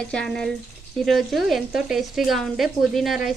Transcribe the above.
Channel. ఈరోజు ఎంతో టేస్టీగా ఉండే పుదీనా రైస్.